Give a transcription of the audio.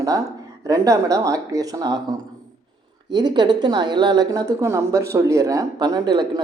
ரெண்டாம் இடம் ஆக்டிவேஷன் ஆகும். இதுக்கடுத்து நான் எல்லா லக்னத்துக்கும் நம்பர் சொல்லிடுறேன். 12 லக்ன.